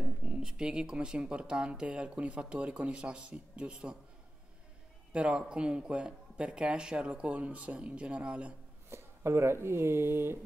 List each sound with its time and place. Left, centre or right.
0.0 s speech: centre
5.1 s speech: centre
8.9 s speech: right